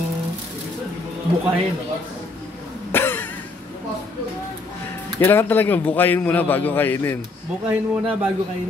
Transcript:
Bukahin. Kailangan talaga bukayin muna bago kainin. Bukahin muna bago kainin.